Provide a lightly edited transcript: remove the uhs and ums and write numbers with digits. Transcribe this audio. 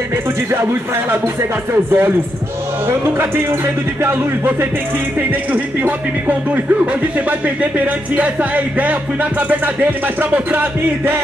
Medo de ver a luz pra ela não cegar seus olhos. Eu nunca tenho medo de ver a luz, você tem que entender que o hip hop me conduz. Hoje você vai perder perante essa é a ideia. Fui na caverna dele, mas pra mostrar a minha ideia.